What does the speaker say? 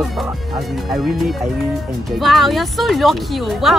As in, I really enjoyed. Wow, you're so lucky. Oh. Wow.